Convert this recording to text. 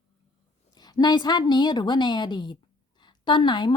ในชาตินี้หรือว่าในอดีต ตอนไหน